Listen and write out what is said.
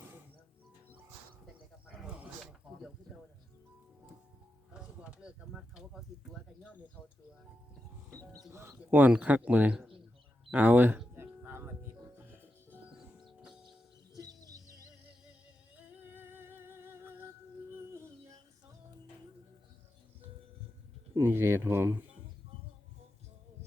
ฮ้อนคักมื้อนี้ เอาเว้ย นี่เห็ดหอม